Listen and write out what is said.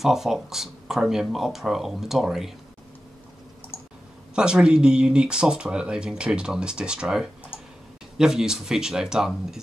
Firefox, Chromium, Opera or Midori. That's really the unique software that they've included on this distro. The other useful feature they've done is